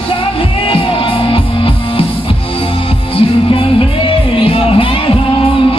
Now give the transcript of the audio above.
You can lay your head on.